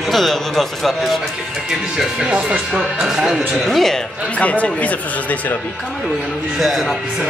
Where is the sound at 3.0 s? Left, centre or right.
Centre.